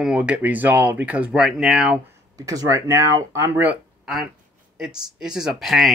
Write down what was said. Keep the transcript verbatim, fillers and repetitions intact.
Will get resolved, because right now, because right now I'm real, I'm, it's, it's just a pain.